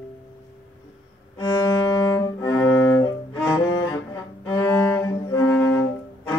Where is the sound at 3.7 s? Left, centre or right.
Left.